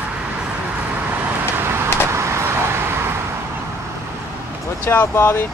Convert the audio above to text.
Watch out, Bobby.